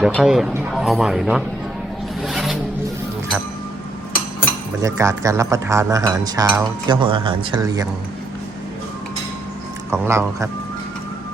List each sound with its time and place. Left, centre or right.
0.0 s speech: centre
2.2 s zipper: centre
4.8 s speech: centre
9.9 s speech: centre